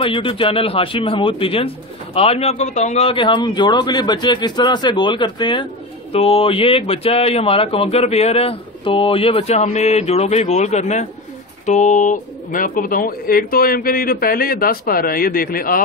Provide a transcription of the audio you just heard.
YouTube channel Hashim Mahmood pigeons. आज मैं आपको बताऊंगा कि हम जोड़ों के लिए बच्चे किस तरह से गोल करते हैं। तो ये एक बच्चा है, ये हमारा कमगर पेयर है। तो ये बच्चा हमने जोड़ों के लिए गोल करना है। तो मैं आपको बताऊं, एक तो इनके लिए जो पहले ये 10 पार है, ये देख लें आप।